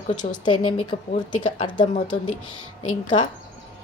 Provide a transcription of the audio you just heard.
చూస్తేనే మీకు పూర్తిగా అర్థమవుతుంది. ఇంకా.